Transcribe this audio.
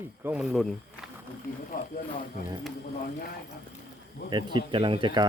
กล้องมันหล่น จริงๆก็ถอดเสื้อนอนครับ นะฮะ จริงๆเป็นคนนอนง่ายครับ แอดชิดกำลังจะกาง